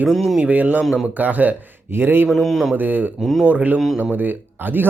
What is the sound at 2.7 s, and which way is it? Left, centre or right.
Speech, right.